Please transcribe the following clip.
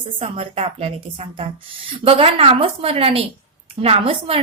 असं समर्थ आपल्याला इथे सांगतात. बघा, नामस्मरणाने.